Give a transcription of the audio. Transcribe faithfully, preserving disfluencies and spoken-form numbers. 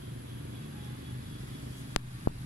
(no speech)